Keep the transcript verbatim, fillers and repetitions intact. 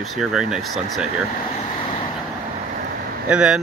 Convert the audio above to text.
Here, very nice sunset here. And then